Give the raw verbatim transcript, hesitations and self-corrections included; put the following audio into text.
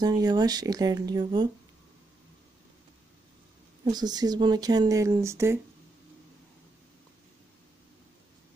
Yavaş ilerliyor bu. Yoksa siz bunu kendi elinizde.